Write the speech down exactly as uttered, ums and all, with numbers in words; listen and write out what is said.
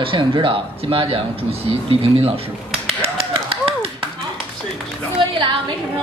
摄影指导金马奖主席李屏宾老师。好，四位一来啊，媒体朋友。